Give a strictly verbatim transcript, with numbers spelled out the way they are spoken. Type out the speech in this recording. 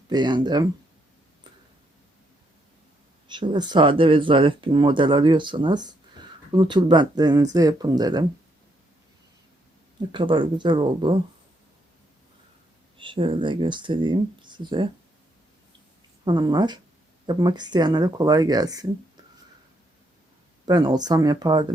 Beğendim. Şöyle sade ve zarif bir model arıyorsanız bunu tülbentlerinize yapın derim. Ne kadar güzel oldu. Şöyle göstereyim size. Hanımlar, yapmak isteyenlere kolay gelsin. Ben olsam yapardım.